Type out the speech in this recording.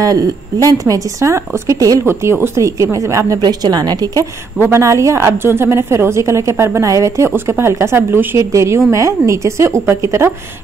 Length में जिस तरह उसकी टेल होती है उस तरीके में आपने ब्रश चलाना है, ठीक है। वो बना लिया। अब जो सा मैंने फिरोजी कलर के पर बनाए हुए थे उसके ऊपर हल्का सा ब्लू शेड दे रही हूँ मैं नीचे से ऊपर की तरफ।